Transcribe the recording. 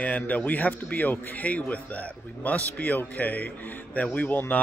And we have to be okay with that. We must be okay that we will not.